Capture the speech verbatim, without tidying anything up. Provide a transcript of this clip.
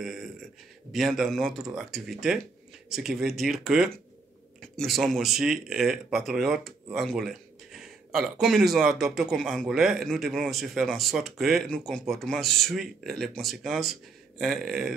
Bien dans notre activité, ce qui veut dire que nous sommes aussi patriotes angolais. Alors, comme ils nous ont adoptés comme Angolais, nous devrons aussi faire en sorte que nos comportements suivent les conséquences.